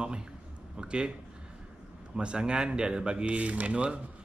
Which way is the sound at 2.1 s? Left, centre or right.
Centre.